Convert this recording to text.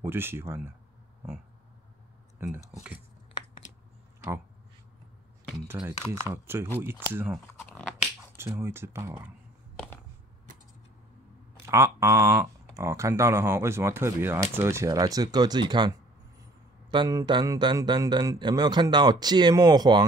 我就喜欢了，哦，真的 OK。好，我们再来介绍最后一只哈，最后一只霸王。啊，看到了哈，为什么特别把它遮起来？来，这各位自己看，噔噔噔噔噔，有没有看到芥末黄？